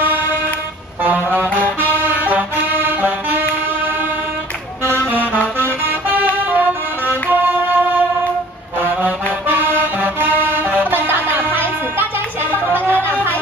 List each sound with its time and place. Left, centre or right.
1.0 s music: right
5.1 s music: right
9.0 s music: right